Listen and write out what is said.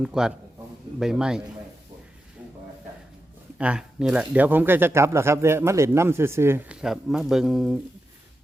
กวาด ใบไม้ อ่ะนี่แหละเดี๋ยวผมก็จะกลับแล้วครับแวะมาเล่นน้ำซื่อๆครับ มาเบิง